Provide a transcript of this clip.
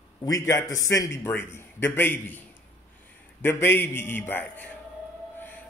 We got the Cindy Brady, the baby e-bike.